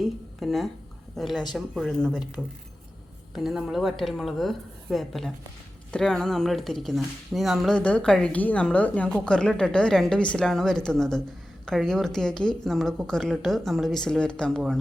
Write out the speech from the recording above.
പിന്നെ ഒരു ലേശം ഉഴുന്ന് പരിപ്പ്, പിന്നെ നമ്മൾ വറ്റൽമുളക്, വേപ്പില, ഇത്രയാണ് നമ്മൾ എടുത്തിരിക്കുന്നത്. ഇനി നമ്മളിത് കഴുകി ഞാൻ കുക്കറിലിട്ടിട്ട് 2 വിസിലാണ് വരുത്തുന്നത്. കഴുകി വൃത്തിയാക്കി നമ്മൾ കുക്കറിലിട്ട് നമ്മൾ വിസിൽ വരുത്താൻ പോവാണ്.